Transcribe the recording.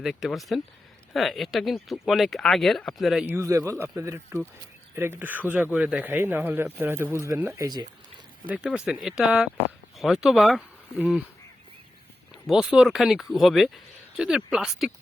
দেখতে পাচ্ছেন। হ্যাঁ, এটা কিন্তু অনেক আগের, আপনারা ইউজেবল। আপনাদের একটু এটা একটু সোজা করে দেখাই, না হলে আপনারা হয়তো বুঝবেন না। এই যে দেখতে পাচ্ছেন, এটা হয়তোবা বছর খানিক হবে, যদি প্লাস্টিক।